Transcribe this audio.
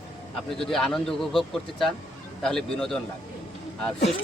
আপনি যদি আনন্দ উপভোগ করতে চান তাহলে বিনোদন লাগবে। আর সুষ্ঠু।